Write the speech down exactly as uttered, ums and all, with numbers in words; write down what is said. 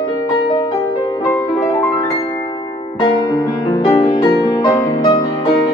(no speech)